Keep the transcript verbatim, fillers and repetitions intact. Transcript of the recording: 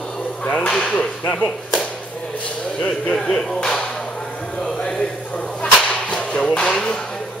Down and destroy. Down, boom. Good, good, good. Got one more in you?